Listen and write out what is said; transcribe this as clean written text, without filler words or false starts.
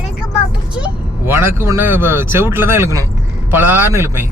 உனக்கு ஒன்று செவுட்டில் தான் இழுக்கணும், பலார்னு இழுப்பேன்.